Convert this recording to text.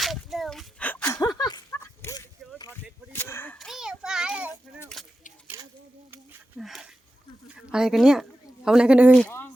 เดิม ไม่อยู่ฟ้าเลย อะไรกันเนี่ยทำอะไรกันเอ่ย